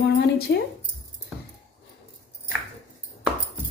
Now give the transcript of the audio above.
વણવાની છે.